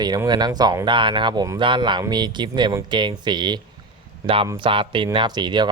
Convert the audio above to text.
สีน้ำเงินทั้งสองด้านนะครับผมด้านหลังมีกิฟต์เหน็บกางเกงสี ดำซาตินนะครับสีเดียวกับ